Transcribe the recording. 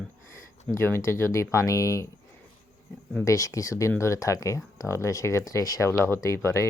জমিতে যদি পানি বেশ কিছুদিন ধরে থাকে তাহলে সেক্ষেত্রে শ্যাওলা হতেই পারে।